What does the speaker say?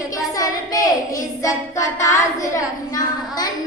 के सर पे इज्जत का ताज रखना। तन।